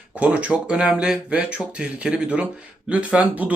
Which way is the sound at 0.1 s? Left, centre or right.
Right.